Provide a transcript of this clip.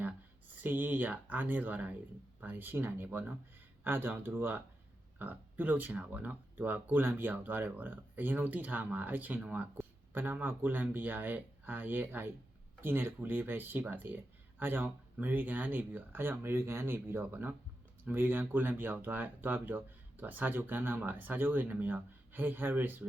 စစ်ရေးအရအားနည်းသွားတာတွေဘာတွေရှိနိုင်တယ်ပေါ့နော်အဲဒါကြောင့်သူတို့ကပြုလုပ်ချင်တာပေါ့နော်သူကကိုလံဘီယာကိုသွားတယ်ပေါ့နော်အရင်ဆုံးသိထားမှာအဲ့ချိန်တုန်းကပနာမကိုလံဘီယာရဲ့ပြည်နယ်တစ်ခုလေးပဲရှိပါသေးတယ်အဲကြောင့်အမေရိကန်ကနေပြီးတော့ပေါ့နော်အမေရိကန်ကိုလံဘီယာကိုသွားပြီးတော့သူကစာချုပ်ကမ်းလှမ်းပါစာချုပ်ရဲ့နာမည်က Hay Harris ဆို။